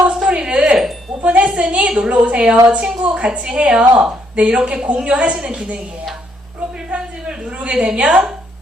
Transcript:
스토리를 오픈했으니 놀러 오세요. 친구 같이 해요. 네, 이렇게 공유하시는 기능이에요. 프로필 편집을 누르게 되면